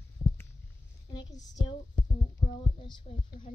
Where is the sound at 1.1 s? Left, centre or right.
Centre.